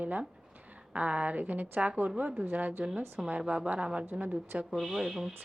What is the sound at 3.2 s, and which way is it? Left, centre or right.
Speech, centre.